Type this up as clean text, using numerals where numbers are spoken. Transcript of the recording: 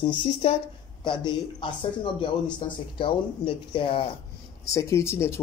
Insisted that they are setting up their own Eastern security, their own security network.